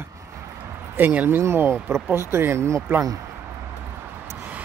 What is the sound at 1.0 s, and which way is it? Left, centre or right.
Speech, right.